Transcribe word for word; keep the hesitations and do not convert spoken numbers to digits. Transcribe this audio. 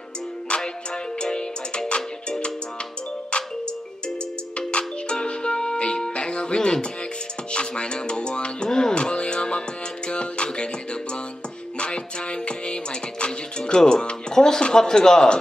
Nighttime came, I can take you to the prom. Hey, bang her with the text, she's my number one. 음. Rolling on my bed, girl, you can hit the blunt. Nighttime came, I can take you to the 그 prom. 코러스 파트가.